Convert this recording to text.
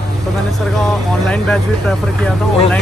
तो मैंने सर का ऑनलाइन बैच भी प्रेफर किया था। ऑनलाइन।